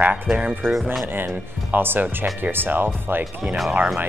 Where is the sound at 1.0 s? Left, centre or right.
Right.